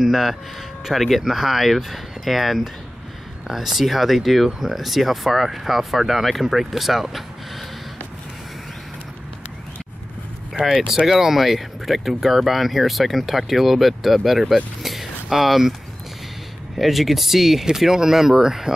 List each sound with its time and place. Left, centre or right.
0.0 s speech: centre
1.2 s speech: centre
10.6 s speech: centre
16.7 s speech: centre